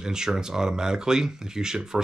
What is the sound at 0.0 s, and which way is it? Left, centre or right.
Speech, centre.